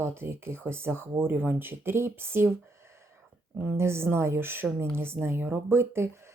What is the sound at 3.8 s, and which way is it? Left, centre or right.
A woman's voice, right.